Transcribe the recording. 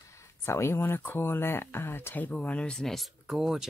Is that what you want to call it? Table runner, isn't it? It's gorgeous.